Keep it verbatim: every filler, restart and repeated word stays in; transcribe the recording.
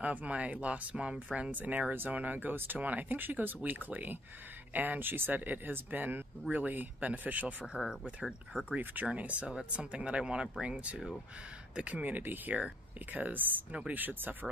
Of my lost mom friends in Arizona goes to one. I think she goes weekly, and she said it has been really beneficial for her with her, her grief journey. So that's something that I want to bring to the community here, because nobody should suffer.